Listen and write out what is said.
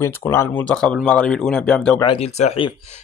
تكون عند المنتخب المغربي الاولمبي. نبداو بعادل سحيف.